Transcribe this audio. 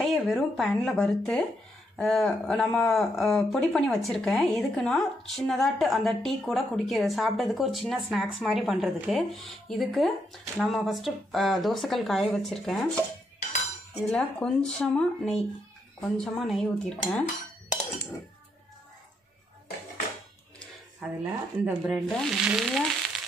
வெறும் பேனில் வறுத்து நம்ம பொடி பண்ணி வச்சுருக்கேன். எதுக்குன்னா சின்னதாட்டு அந்த டீ கூட குடிக்க சாப்பிட்றதுக்கு ஒரு சின்ன ஸ்நாக்ஸ் மாதிரி பண்ணுறதுக்கு. இதுக்கு நம்ம ஃபஸ்ட்டு தோசைக்கல் காய வச்சுருக்கேன். இதில் கொஞ்சமாக நெய் ஊற்றிருக்கேன். அதில் இந்த ப்ரெட்டை நல்லா